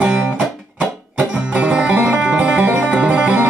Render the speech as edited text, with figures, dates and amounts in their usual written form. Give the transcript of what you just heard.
(no speech)